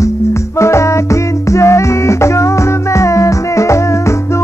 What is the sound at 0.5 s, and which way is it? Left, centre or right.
Music, left.